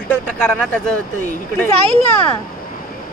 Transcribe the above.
उलट करा ना त्याचं ते इकडे. ती जाईल ना.